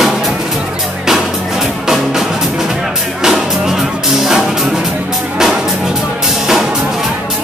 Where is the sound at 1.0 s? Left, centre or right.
Centre.